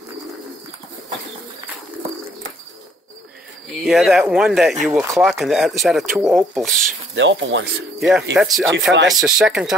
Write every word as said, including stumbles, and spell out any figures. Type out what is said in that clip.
Yeah, that one that you were clocking, that is that a two opals? The opal ones. Yeah, that's I'm telling. That's the second time.